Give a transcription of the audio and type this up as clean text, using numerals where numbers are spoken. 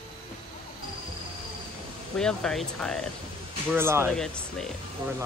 We are very tired. We're alive. Just want to go to sleep. We're alive.